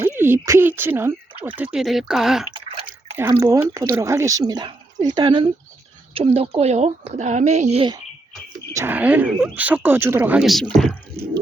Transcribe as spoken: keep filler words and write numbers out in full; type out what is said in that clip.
이 피에이치는 어떻게 될까 한번 보도록 하겠습니다. 일단은 좀 넣고요. 그 다음에 이제 잘 섞어 주도록 하겠습니다.